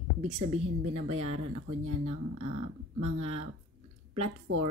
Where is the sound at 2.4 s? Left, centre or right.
Right.